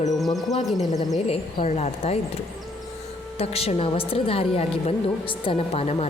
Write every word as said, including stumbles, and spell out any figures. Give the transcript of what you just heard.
ಮಗುವಾಗಿ ನೆಲದ ಮೇಲೆ ಹೊರಳಾಡ್ತಾ ಇದ್ರು. ತಕ್ಷಣ ವಸ್ತ್ರಧಾರಿಯಾಗಿ ಬಂದು ಸ್ತನಪಾನ ಮಾಡ್ತಾರೆ.